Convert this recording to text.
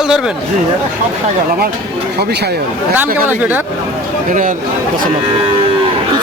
ধরবেন? জি, এটা সব সাইকেল, আমার সবই সাইকেল। দাম কেমন আসবে এটার? এটার 95।